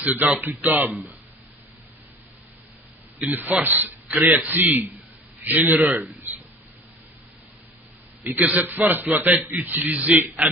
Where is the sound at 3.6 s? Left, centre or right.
Right.